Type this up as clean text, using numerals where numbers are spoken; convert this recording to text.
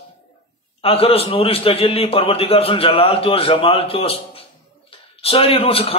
آخر ٲس نوٗرٕچ تجلی، پروردگار سُنٛد جلال تہِ اوس، جمال تہِ اوس۔ سٲری روٗٹھ۔